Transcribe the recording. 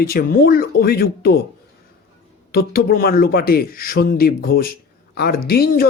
মূল অভিযুক্ত তথ্য প্রমাণ লোপাটে সন্দীপ ঘোষ। আর দিন।